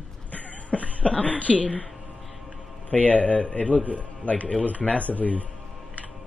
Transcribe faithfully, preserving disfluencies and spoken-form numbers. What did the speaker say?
I'm a kid. But yeah, it, it looked like it was massively.